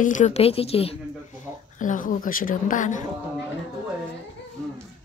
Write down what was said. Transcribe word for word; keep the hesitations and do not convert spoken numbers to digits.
Đi rồi bé thế chị là khu có sự đếm ba nữa.